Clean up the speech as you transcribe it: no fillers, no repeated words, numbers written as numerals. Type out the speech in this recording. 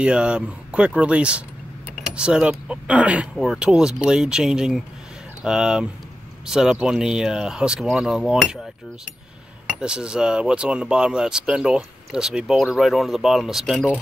The quick release setup or toolless blade changing setup on the Husqvarna lawn tractors. This is what's on the bottom of that spindle. This will be bolted right onto the bottom of the spindle.